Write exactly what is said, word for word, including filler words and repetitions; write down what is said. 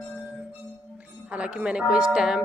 हालांकि मैंने कोई स्टैम्प।